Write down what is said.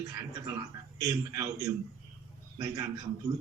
แผนการตลาดแบบ MLM ในการทำธุร